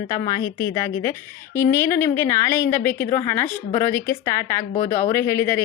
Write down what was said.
ಮಾಹಿತಿ ಇದಾಗಿದೆ. ಇನ್ನೇನು ನಿಮಗೆ ನಾಳೆಯಿಂದ ಬೇಕಿದ್ರೂ ಹಣ ಬರೋದಕ್ಕೆ ಸ್ಟಾರ್ಟ್ ಆಗ್ಬೋದು. ಅವರೇ ಹೇಳಿದ್ದಾರೆ.